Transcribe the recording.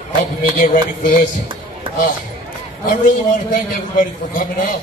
Helping me get ready for this. I really want to thank everybody for coming out.